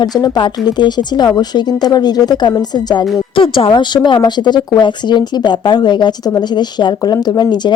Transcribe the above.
জন্য পাটুলিতে এসেছিল অবশ্যই কিন্তু আমার ভিডিওতে কমেন্টসে জানিও। তো যাওয়ার সময় আমার সাথে একটা কো অ্যাক্সিডেন্টলি ব্যাপার হয়ে গেছে, তোমাদের সাথে শেয়ার করলাম, তোমরা নিজেরা।